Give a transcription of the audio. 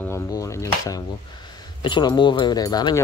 Ngòm vô lại nhân sàng vô. Nói chung là mua về để bán anh em.